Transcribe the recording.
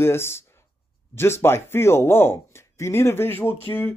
This just by feel alone. If you need a visual cue,